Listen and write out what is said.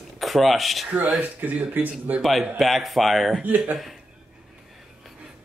Crushed. Crushed because he's a pizza delivery by guy. Backfire. Yeah.